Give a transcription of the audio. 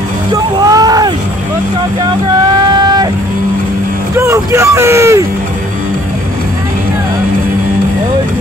Go boys! Let's go, Calgary! Go Keith!